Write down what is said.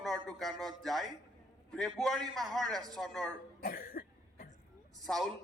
দোকানত যাই ফেব্ৰুৱাৰী মাহৰ ৰেচনৰ চাউল।